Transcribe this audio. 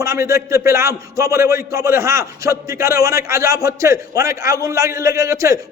আমি দেখতে পেলাম কবরে, ওই কবরে হ্যাঁ সত্যিকারে অনেক আযাব হচ্ছে, অনেক আগুন লেগে গেছে।